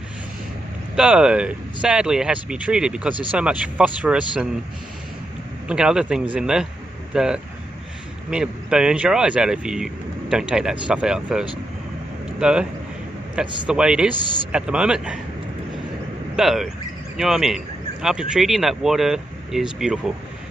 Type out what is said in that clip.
Though, sadly, it has to be treated because there's so much phosphorus and look at other things in there that, I mean, it burns your eyes out if you don't take that stuff out first. Though, that's the way it is at the moment. Though, you know what I mean? After treating, that water is beautiful.